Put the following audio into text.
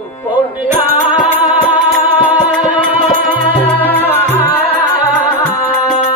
పోండిరా.